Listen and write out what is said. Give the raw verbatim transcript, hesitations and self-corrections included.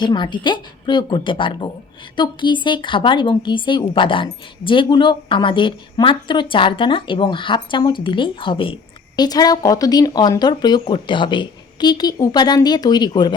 মাটিতে প্রয়োগ করতে পারবো। তো কী সেই খাবার এবং কী সেই উপাদান যেগুলো আমাদের মাত্র চার দানা এবং হাফ চামচ দিলেই হবে? এছাড়াও কতদিন অন্তর প্রয়োগ করতে হবে, কি কি উপাদান দিয়ে তৈরি করবে?